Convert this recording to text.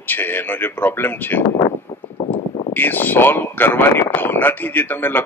છે, એનો જે પ્રોબ્લેમ છે, એ સોલ્વ કરવાની ભાવનાથી જે તમે લખો.